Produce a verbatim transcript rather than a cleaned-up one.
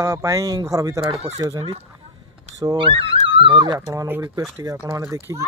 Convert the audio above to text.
ପାଇଁ ଘର ଭିତର ଆଡ଼େ ପଶି ଯାଉଛନ୍ତି। ସୋ ମୋର ବି ଆପଣମାନଙ୍କୁ ରିକ୍ୱେଷ୍ଟ, ଟିକେ ଆପଣମାନେ ଦେଖିକି।